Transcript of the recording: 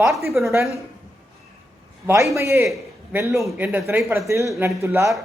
பார்த்திபனுடன் வாய்மையே வெல்லும் என்ற திரைப்படத்தில் நடித்துள்ளார்.